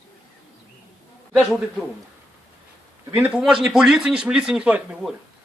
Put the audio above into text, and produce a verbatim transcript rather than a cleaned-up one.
Де ж говорити другому? Тобі не поможе ні поліція, ні шміліція, ніхто, я тобі говорю.